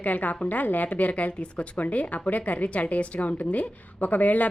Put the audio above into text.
బీరకాయలు కాకుండా లేత బీరకాయలు తీసుకొచ్చుకోండి, అప్పుడే కర్రీ చాలా టేస్ట్గా ఉంటుంది. ఒకవేళ